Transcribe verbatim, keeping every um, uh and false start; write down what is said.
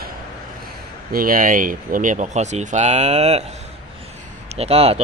นี่ไงตัวเมียปลอกคอสีฟ้า แล้วก็ตัว